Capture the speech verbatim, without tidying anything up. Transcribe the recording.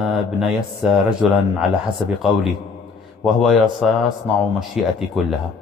ابن يسى رجلا على حسب قولي، وهو سيصنع مشيئتي كلها.